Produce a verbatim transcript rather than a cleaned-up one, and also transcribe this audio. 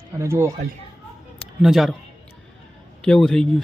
અને જુઓ ખાલી નજારો કેવું થઈ ગયું.